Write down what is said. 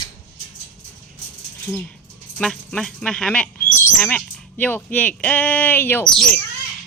มา มา มาหาแม่ หาแม่ โยกเยกเอ้ย โยกเยก